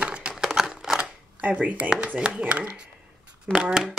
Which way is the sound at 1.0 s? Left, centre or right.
Right.